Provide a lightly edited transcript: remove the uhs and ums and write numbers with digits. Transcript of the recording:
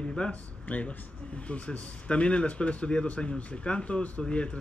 Bass. Ahí vas. Entonces, también en la escuela estudié 2 años de canto, estudié 3